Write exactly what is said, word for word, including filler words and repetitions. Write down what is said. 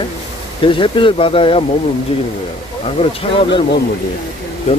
그래서 햇빛을 받아야 몸을 움직이는 거예요. 안 그러면 차가우면 몸을 움직여요.